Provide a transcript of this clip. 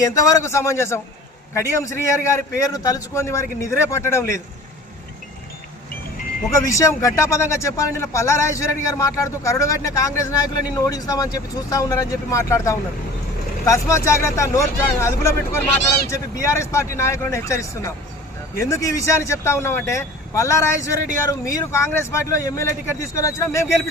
ఎంతవరకు సమంజసం? కడియం శ్రీహరి గారి పేరును తలుచుకొని వారికి నిద్రే పట్టడం లేదు. ఒక విషయం ఘట్టాపదంగా చెప్పాలని నిన్న పల్లా రాజేశ్వరరెడ్డి గారు మాట్లాడుతూ కరుడుగట్టిన కాంగ్రెస్ నాయకులు నిన్ను ఓడిస్తామని చెప్పి చూస్తా ఉన్నారని చెప్పి మాట్లాడుతూ ఉన్నారు. తస్మాత్ జాగ్రత్త, నోరు అదుపులో పెట్టుకొని మాట్లాడాలని చెప్పి బీఆర్ఎస్ పార్టీ నాయకులను హెచ్చరిస్తున్నాం. ఎందుకు ఈ విషయాన్ని చెప్తా ఉన్నామంటే, పల్లా రాజేశ్వరరెడ్డి గారు మీరు కాంగ్రెస్ పార్టీలో ఎమ్మెల్యే టికెట్ తీసుకొని వచ్చినా మేము.